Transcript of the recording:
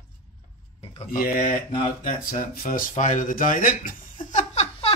Yeah, no, that's a first fail of the day then.